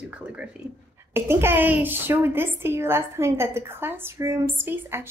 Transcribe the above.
Do calligraphy. I think I showed this to you last time that the classroom space actually.